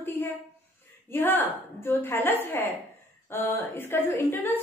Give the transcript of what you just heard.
होती है। यह जो थैलस है इसका जो इंटरनल